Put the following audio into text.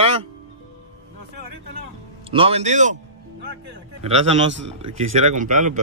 No sé, ahorita no. ¿No ha vendido? No, aquí. Raza, no quisiera comprarlo, pero.